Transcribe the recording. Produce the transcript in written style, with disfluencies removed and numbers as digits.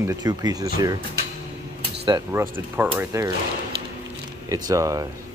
The two pieces here, it's that rusted part right there. It's